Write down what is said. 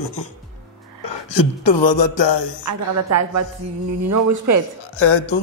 You'd rather die. I'd rather die, but you know respect. I don't.